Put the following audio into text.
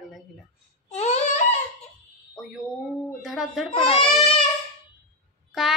हिला. अयो, धडाधड पडायला. काय?